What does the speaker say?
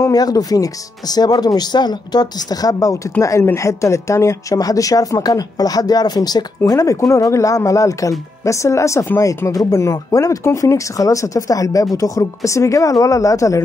ياخدوا فينيكس، بس هي برضو مش سهلة، بتقعد تستخبى وتتنقل من حتة للتانيه عشان محدش يعرف مكانها ولا حد يعرف يمسكها. وهنا بيكون الراجل الأعمى لقى الكلب، بس للأسف ميت مضروب بالنار. وهنا بتكون فينيكس خلاص هتفتح الباب وتخرج، بس بيجيبها الولد اللي قتل.